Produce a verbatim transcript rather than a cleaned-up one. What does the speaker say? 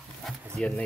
Z jednej.